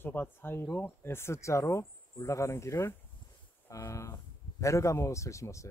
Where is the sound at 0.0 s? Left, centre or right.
Left.